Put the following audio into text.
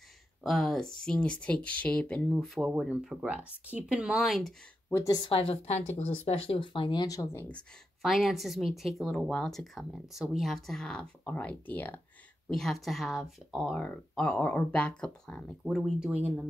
things take shape and move forward and progress. Keep in mind with this Five of Pentacles, especially with financial things, finances may take a little while to come in. So we have to have our idea. We have to have our backup plan. Like, what are we doing in the